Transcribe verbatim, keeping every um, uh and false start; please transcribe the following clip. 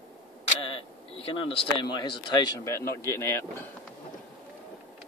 Uh, you can understand my hesitation about not getting out.